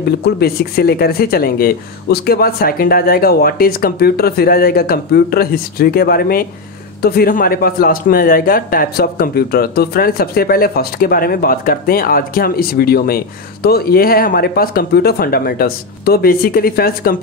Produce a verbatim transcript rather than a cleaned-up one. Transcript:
बिल्कुल बेसिक से लेकर इसे चलेंगे। उसके बाद सेकंड आ जाएगा what is computer, फिर आ जाएगा कंप्यूटर हिस्ट्री के बारे में, तो फिर हमारे पास लास्ट में आ जाएगा types of computer. तो फ्रेंड्स सबसे पहले फर्स्ट के बारे में बात करते हैं आज के हम इस वीडियो में। तो ये है हमारे पास कंप्यूटर फंडामेंटल्स। तो बेसिकली फ्रेंड्स।